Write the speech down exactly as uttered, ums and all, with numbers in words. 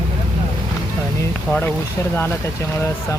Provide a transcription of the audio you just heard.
आणि थोडा उशीर झाला, त्याच्यामुळं.